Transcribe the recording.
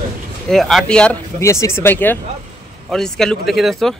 ये RTR BS6 bike है और इसका लुक देखिए दोस्तों।